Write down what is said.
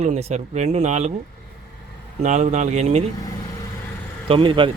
ఉన్నాయి సార్. 2, 4, 4, 4, 8, 9, 10.